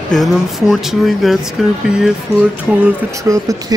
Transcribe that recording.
And unfortunately, that's going to be it for a tour of the Tropicana.